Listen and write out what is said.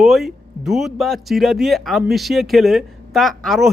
দই, দুধ বা চিরা দিয়ে আম মিশিয়ে খেলে তা আরও।